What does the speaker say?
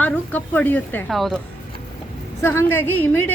ಕಪ್ಪು ಹೊಡಿಯುತ್ತೆ. ಹೌದು. ಸೊ ಹಾಗಾಗಿ ಇಮಿಡಿಯೇಟ್.